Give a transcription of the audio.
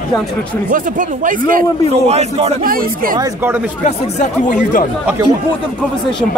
Down to the Trinity. What's the problem? Why are you scared? Lo and behold, why is God a mystery? Why is God a mystery? That's exactly what you've done. Okay, you brought the conversation back.